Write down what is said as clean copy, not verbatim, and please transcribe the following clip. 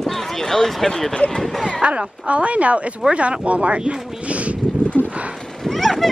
Easy, and Ellie's heavier than me. I don't know. All I know is we're done at Walmart. Are you weak?